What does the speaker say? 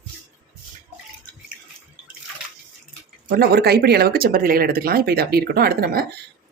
ஒரு கைப்பிடி அளவுக்கு செம்பருத்தி இலைகள் எடுத்துக்கலாம். இப்போ இது அப்படி இருக்கட்டும். அடுத்து நம்ம